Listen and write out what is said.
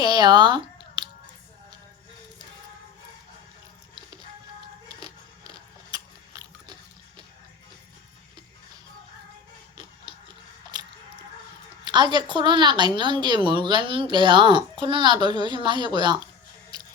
해요. 아직 코로나가 있는지 모르겠는데요. 코로나도 조심하시고요.